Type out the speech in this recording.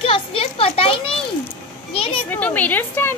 की असलियत पता ही नहीं। ये देखो, इसमें तो मिरर स्टैंड।